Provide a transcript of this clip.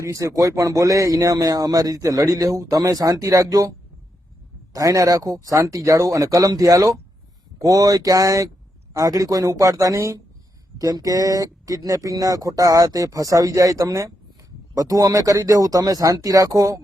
વિશે કોઈ પણ બોલે એને અમે અમારી રીતે લડી લેવું. તમે શાંતિ રાખજો, ધાયના રાખો, શાંતિ જાળવો અને કલમથી હાલો. કોઈ ક્યાંય આંગળી કોઈને ઉપાડતા નહીં, કેમ કે કિડનેપિંગના ખોટા આ તે ફસાવી જાય તમને. બધું અમે કરી દેવું, તમે શાંતિ રાખો.